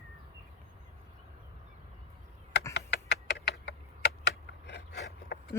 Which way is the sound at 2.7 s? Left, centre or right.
Left.